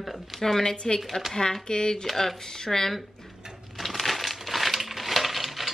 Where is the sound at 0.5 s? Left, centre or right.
Left.